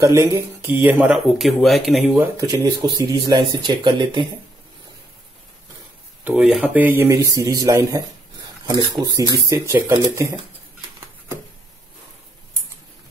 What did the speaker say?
कर लेंगे कि ये हमारा ओके हुआ है कि नहीं हुआ है। तो चलिए इसको सीरीज लाइन से चेक कर लेते हैं। तो यहाँ पे ये मेरी सीरीज लाइन है, हम इसको सीरीज से चेक कर लेते हैं।